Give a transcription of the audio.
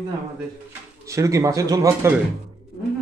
আমাদের। সেটা কি মাছের ঝোল ভাত খাবে?